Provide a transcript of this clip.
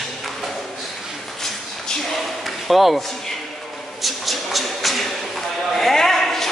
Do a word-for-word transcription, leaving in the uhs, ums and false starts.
Bravo.